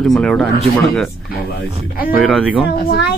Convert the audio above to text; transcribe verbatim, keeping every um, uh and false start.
மலையோட அஞ்சு மடங்கு உயரம் அதிகம்.